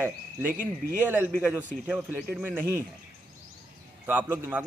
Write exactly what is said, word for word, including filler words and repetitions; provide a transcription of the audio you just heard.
लेकिन B L L B का जो सीट है वो एफिलिएटेड में नहीं है। तो आप लोग दिमाग।